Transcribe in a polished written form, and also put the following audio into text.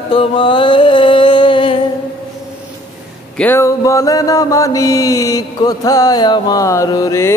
তোমায়। কেউ বলে না মানিক কোথায় আমার রে।